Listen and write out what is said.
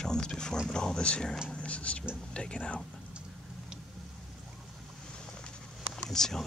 Shown this before, but all this here, this has been taken out. You can see all